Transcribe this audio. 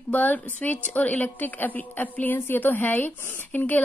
Bulb, switch और electric appliances ये तो है ही। इनके।